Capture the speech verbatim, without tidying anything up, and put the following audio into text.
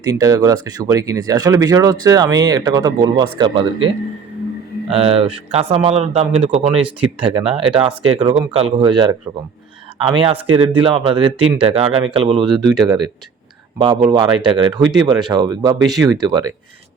তিন টাকা করে আজকে সুপারি কিনেছি। আসলে বিষয়টা হচ্ছে, আমি একটা কথা বলবো আজকে আপনাদেরকে, কাঁচামালের দাম কিন্তু কখনোই স্থির থাকে না। এটা আজকে একরকম, কালকে হয়ে যায় আরেক রকম। আমি আজকে রেট দিলাম আপনাদেরকে তিন টাকা, আগামীকাল বলবো যে দুই টাকা রেট, বা বলবো আড়াই টাকা রেট, হইতেই পারে স্বাভাবিক, বা বেশি হইতে পারে।